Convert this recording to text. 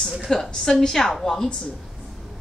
时刻生下王子。